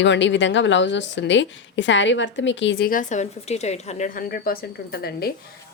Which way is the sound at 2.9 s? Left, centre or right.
Left.